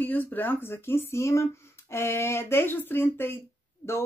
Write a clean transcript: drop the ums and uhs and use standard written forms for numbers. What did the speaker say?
Fios brancos aqui em cima, desde os 32,